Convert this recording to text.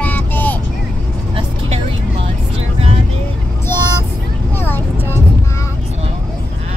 Rabbit. A scary monster rabbit? Yes, I like that. Oh, wow.